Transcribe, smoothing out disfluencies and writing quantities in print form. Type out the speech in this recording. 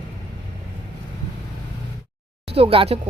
তো গাছে।